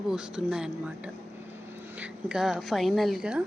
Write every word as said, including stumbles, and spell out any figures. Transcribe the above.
పూస్తున్నాయి అన్నమాట. ఇంకా ఫైనల్గా.